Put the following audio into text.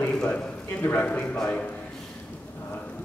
But indirectly by